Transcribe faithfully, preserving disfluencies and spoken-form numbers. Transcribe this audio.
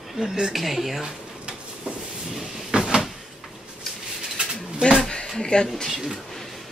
Okay, y'all. Well, I got